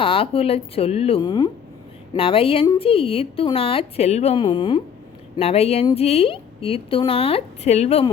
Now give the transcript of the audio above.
ஆகுலச் சொல்லும் நவையஞ்சி ஈத்துணாச் செல்வமும், நவையஞ்சி ஈத்துணாச் செல்வமும்.